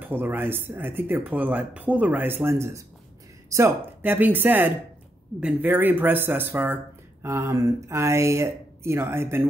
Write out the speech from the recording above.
Polarized. I think they're polarized lenses. So that being said, been very impressed thus far. I've been